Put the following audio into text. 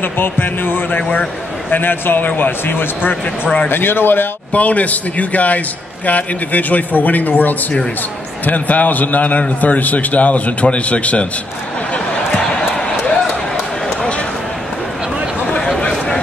The bullpen knew who they were, and that's all there was. He was perfect for our team. And you know what else? Bonus that you guys got individually for winning the World Series. $10,936.26.